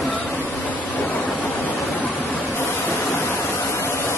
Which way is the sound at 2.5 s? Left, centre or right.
Left.